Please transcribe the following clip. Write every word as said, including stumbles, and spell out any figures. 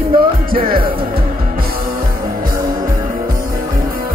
None.